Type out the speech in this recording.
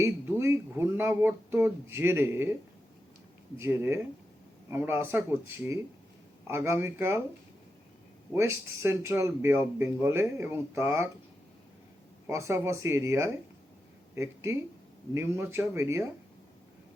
এই দুই ঘূর্ণাবর্ত জেরে আমরা আশা করছি আগামীকাল ওয়েস্ট সেন্ট্রাল বে অফ বেঙ্গলে এবং তার পাশাপাশি এরিয়ায় একটি নিম্নচাপ এরিয়া।